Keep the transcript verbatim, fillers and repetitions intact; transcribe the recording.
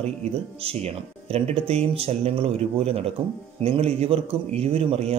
ഇത് ചെയ്യണം. രണ്ടിടത്തെയും ചലനങ്ങൾ ഒരുപോലെ നടക്കും. നിങ്ങൾ ഇരുവർക്കും ഇരുവരും അറിയാ.